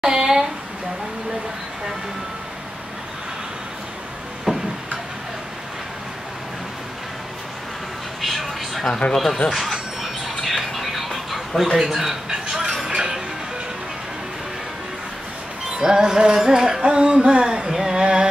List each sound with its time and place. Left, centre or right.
0.0 s a sound: right
4.5 s a sound: centre
8.2 s television: centre
9.5 s speech: centre
10.5 s music: centre
11.8 s speech: centre
12.3 s music: right
15.8 s music: right
16.8 s a sound: right
17.6 s music: centre